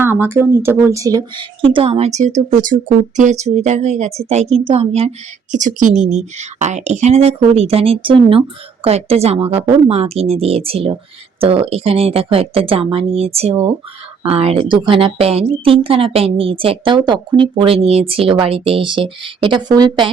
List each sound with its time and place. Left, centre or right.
0.0 s a woman's voice: centre